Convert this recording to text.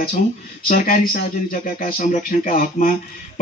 छौँ। सरकारी सार्वजनिक जग्गाका संरक्षणका हकमा।